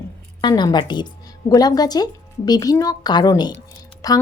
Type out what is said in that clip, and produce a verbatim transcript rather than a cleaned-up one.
চার number tips, গোলাপ গাছে বিভিন্ন কারণে।